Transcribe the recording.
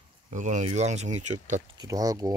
이거는 유황송이죽 같기도 하고.